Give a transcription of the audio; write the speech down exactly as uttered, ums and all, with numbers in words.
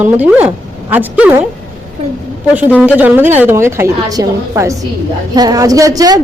জন্মদিন না, আজকে নয়, পরশু দিনকে জন্মদিন, আজ তোমাকে খাইয়ে দিচ্ছি আমি পায়েস। হ্যাঁ, আজকে হচ্ছে।